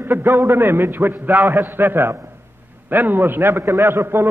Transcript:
The golden image which thou hast set up. Then was Nebuchadnezzar full